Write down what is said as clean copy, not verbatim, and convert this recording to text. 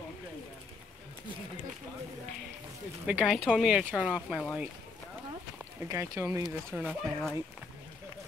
The guy told me to turn off my light. Huh? The guy told me to turn off my light.